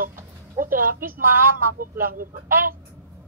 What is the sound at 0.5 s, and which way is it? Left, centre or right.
A woman's voice, right.